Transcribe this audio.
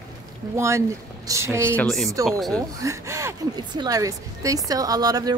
One chain store. And it's hilarious. They sell a lot of their